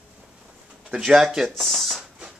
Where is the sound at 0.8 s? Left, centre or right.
Centre.